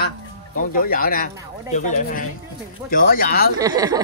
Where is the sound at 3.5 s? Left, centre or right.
Centre.